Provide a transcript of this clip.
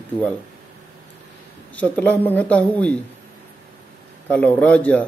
Setelah mengetahui kalau Raja